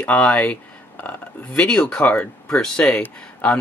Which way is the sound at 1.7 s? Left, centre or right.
Centre.